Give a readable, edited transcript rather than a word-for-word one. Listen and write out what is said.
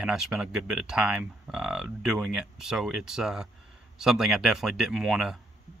And I spent a good bit of time doing it. So it's something I definitely didn't want to